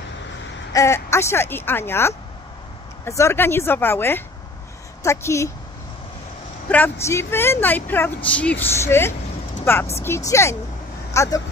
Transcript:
Asia i Ania zorganizowały taki prawdziwy, najprawdziwszy babski dzień. A